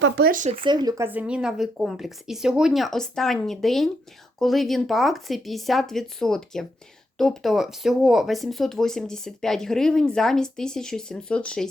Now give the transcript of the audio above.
По-перше, це глюкозаміновий комплекс. І сьогодні останній день, коли він по акції 50%. Тобто всього 885 гривень замість 1760.